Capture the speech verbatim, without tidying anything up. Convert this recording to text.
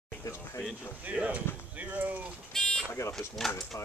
It's painful. Zero, zero. I got up this morning at five.